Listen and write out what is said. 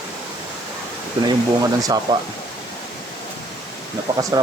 Ito na yung bunga ng sapa. Napakasarap.